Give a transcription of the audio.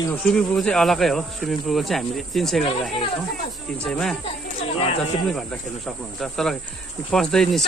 Swimming पुलको चाहिँ अलग्गै हो। स्विमिङ पुलको चाहिँ हामीले 300 गरेर राखेको छौँ। 300मा जति पनि घन्टा खेल्न सक्नुहुन्छ, तर फर्स्ट।